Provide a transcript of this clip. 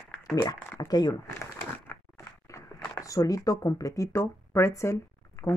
Mira, aquí hay uno. Solito, completito, pretzel.